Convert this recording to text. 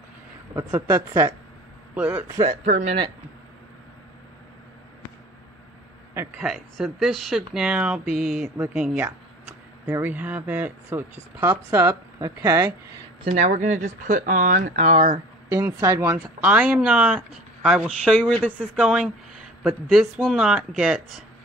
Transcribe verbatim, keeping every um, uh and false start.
Let's let that set. Let it set for a minute. Okay, so this should now be looking, yeah, there we have it. So it just pops up, okay. So now we're gonna just put on our inside ones. I am not, I will show you where this is going, but this will not get